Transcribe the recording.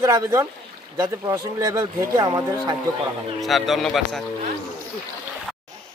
আবেদন যাতে প্রশাসনিক লেভেল থেকে আমাদের সাহায্য করা হয়। স্যার, ধন্যবাদ স্যার।